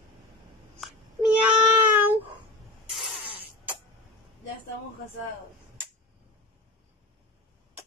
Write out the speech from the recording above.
Miau. Ya estamos casados.